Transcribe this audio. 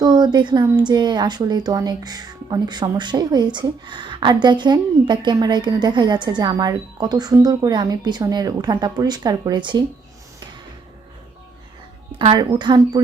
তো দেখলাম যে আসলে তো অনেক অনেক সমস্যাই হয়েছে। আর দেখেন ব্যাক ক্যামেরায় কিন্তু দেখাই যাচ্ছে যে আমার কত সুন্দর করে আমি পিছনের উঠানটা পরিষ্কার করেছি। আর উঠান।